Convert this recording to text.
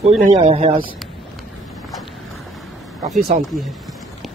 कोई नहीं आया है आज, काफ़ी शांति है।